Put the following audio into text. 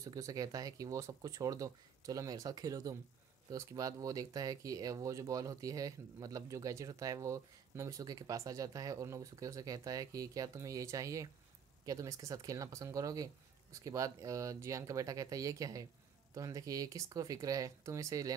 उसे कहता है कि वो सब कुछ छोड़ दो, चलो मेरे साथ खेलो तुम। तो उसके बाद वो देखता है कि वो जो बॉल होती है, मतलब जो गैजेट होता है, वो नोबिसुके के पास आ जाता है और नोबिसुके उसे कहता है कि क्या तुम्हें ये चाहिए, क्या तुम इसके साथ खेलना पसंद करोगे। उसके बाद जियान का बेटा कहता है ये क्या है। तो हम देखिए ये किसको फ़िक्र है, तुम इसे लेना।